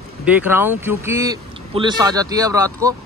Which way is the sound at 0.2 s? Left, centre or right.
Centre.